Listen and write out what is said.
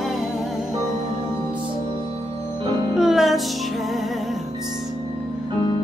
Last chance.